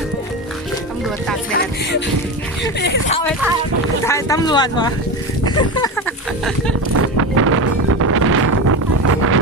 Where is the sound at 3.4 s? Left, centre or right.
Centre.